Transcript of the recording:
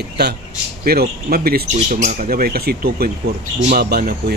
Pero mabilis po ito mga ka-DIY kasi 2.4, bumaba na po.